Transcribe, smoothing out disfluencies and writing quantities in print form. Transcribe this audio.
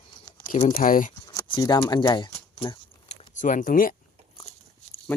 Cable tie สีดำอันใหญ่นะ ส่วนตรงนี้ มัน